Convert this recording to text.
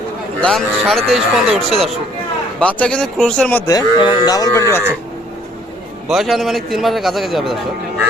দাম 23.5 পর্যন্ত উঠছে দর্শক। বাচ্চা কিন্তু ক্রুসের মধ্যে এবং ডাবল বেডের বাচ্চা, বয়স আনুমানিক 3 মাসের কাছাকাছি হবে দর্শক।